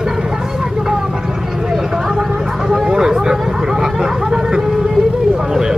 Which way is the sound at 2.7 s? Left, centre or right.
Centre.